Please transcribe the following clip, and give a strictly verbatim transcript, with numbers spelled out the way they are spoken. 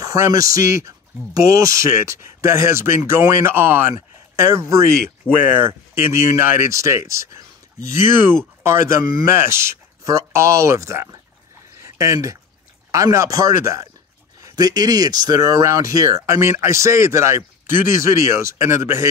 Supremacy bullshit that has been going on everywhere in the United States. You are the mesh for all of them. And I'm not part of that. The idiots that are around here. I mean, I say that I do these videos and then the behavior.